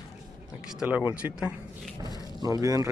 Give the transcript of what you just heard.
Aquí está la bolsita. No olviden.